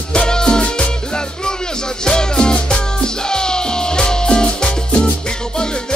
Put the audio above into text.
Para la rubia salsera. Mi compadre.